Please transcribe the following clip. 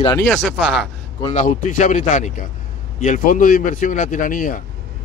Tiranía se faja con la justicia británica y el Fondo de Inversión en la Tiranía.